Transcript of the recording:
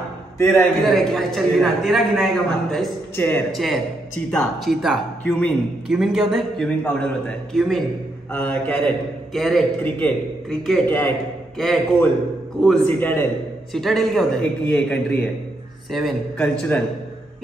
तेरा है। किधर है क्या? चल गिना, तेरा गिनाएगा मन guys. Chair. Chair. Cheetah. Cheetah. Cumin. Cumin क्या होता है? क्यूमिन पाउडर होता है। Cumin. Caret. Caret. Cricket. Cricket. Cat. Cat. Coal. Coal. Citadel. Citadel क्या होता है? एक ये कंट्री है। 7। कल्चरल।